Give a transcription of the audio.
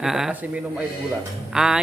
Kita kasih minum air gula.